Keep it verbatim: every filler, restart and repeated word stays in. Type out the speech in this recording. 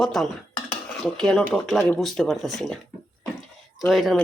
কথা না, তো কেন টক লাগে বুঝতে পারতেছি না। তো এটার।